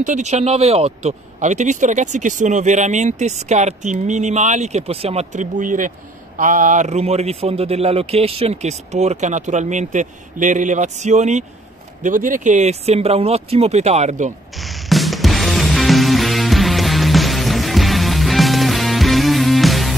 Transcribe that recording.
119,8. Avete visto ragazzi che sono veramente scarti minimali che possiamo attribuire al rumore di fondo della location, che sporca naturalmente le rilevazioni. Devo dire che sembra un ottimo petardo.